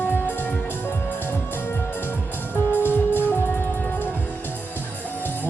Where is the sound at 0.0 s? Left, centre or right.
Left.